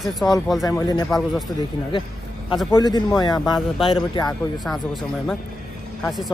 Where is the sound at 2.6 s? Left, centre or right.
Centre.